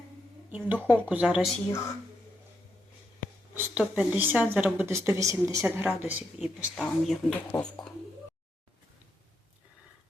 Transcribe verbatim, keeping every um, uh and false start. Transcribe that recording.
І в духовку зараз їх сто п'ятдесят, зараз буде сто вісімдесят градусів, і поставимо їх в духовку.